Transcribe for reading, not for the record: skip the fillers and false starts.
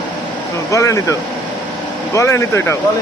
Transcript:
গলেনি তো, গলেনি তো এটাও।